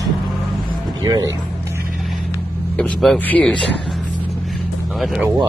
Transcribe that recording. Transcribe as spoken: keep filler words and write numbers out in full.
You ready? It was a burnt fuse. I don't know why.